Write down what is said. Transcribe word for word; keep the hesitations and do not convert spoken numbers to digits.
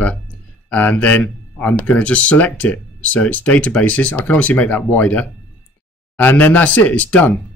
And then I'm gonna just select it. So it's databases. I can obviously make that wider. And then that's it, it's done.